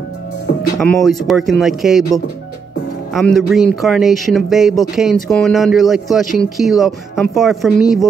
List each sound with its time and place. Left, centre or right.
0.7 s speech: centre
3.1 s speech: centre